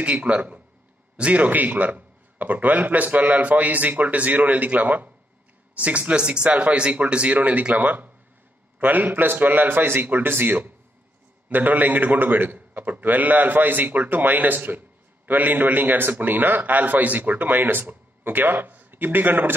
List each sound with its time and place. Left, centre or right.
0.0 s a man's voice: centre